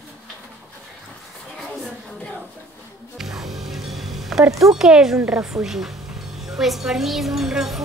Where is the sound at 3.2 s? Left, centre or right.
Centre.